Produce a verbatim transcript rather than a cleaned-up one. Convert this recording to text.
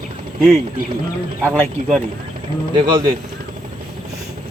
এই দেখি পাগলাই কি করে। দে কল দে।